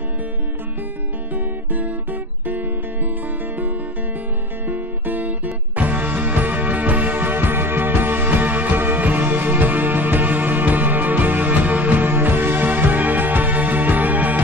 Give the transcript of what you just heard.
(no speech)